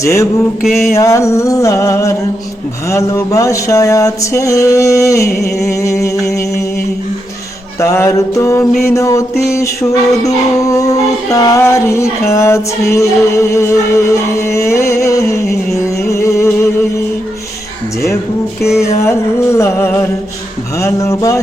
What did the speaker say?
যে বুকে আল্লাহর ভালোবাসা আছে, তার তো মিনতি শুধু তারই কাছে। যে বুকে আল্লাহর ভালোবাসা।